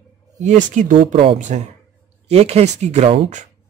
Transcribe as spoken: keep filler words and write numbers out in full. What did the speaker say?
ये इसकी दो प्रॉब्स हैं, एक है इसकी ग्राउंड।